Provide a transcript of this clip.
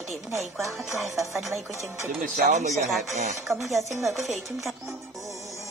Điểm này qua hotline và fanpage của chương trình 96 MHz nha. Còn bây giờ xin mời quý vị chúng ta.